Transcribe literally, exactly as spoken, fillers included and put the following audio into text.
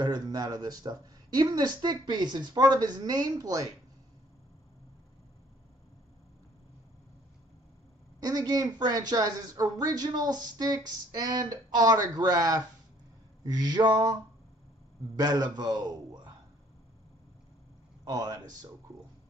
Better than that of this stuff. Even the stick piece, it's part of his nameplate. In the game franchises, original sticks and autograph, Jean Beliveau. Oh, that is so cool.